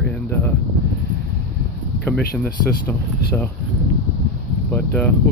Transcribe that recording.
And commission this system. So, but we'll